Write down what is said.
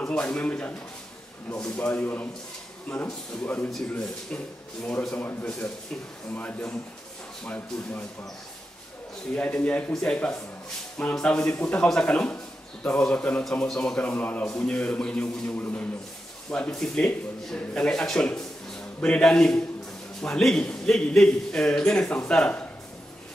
Sama waa ji, may ma jàll. Ndox du bàyyi yoonam. Maanaam? Te bu arbitre sifflé, du ma war a sama adversaire. Man maay dem, maay pousse, maay paas. Su yaay dem, yaay pousse, yaay paas. Maanaam ça veut dire ku taxaw sa kanam. Ku taxaw sa kanam, sama kanam laa la, bu ñëwee damay ñëw, bu ñëwul damay ñëw. Bu arbitre sifflé, da ngay actionné, bëre daan ñibbi. Waaw, léegi benn instant Sara.